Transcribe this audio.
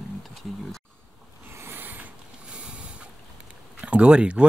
Говори, говори.